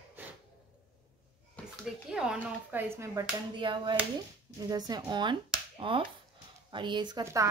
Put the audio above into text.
इस देखिए on off का इसमें बटन दिया हुआ है, ये इधर से ऑन ऑफ, और ये इसका तार।